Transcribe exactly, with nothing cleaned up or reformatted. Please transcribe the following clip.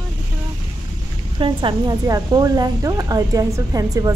Friends, আমি আজি আকৌ ওলাই আহিলোঁ আৰু এতিয়া আহিছোঁ ফেঞ্চি বজাৰ।